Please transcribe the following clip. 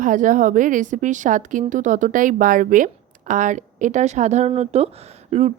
ভাজা হবে রেসিপির স্বাদ কিন্তু ততটাই বাড়বে। আর এটা সাধারণত রুটি।